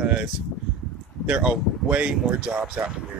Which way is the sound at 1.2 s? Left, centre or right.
Centre.